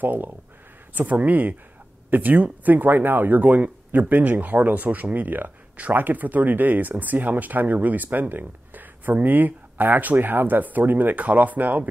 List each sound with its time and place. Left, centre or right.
0.0 s speech: right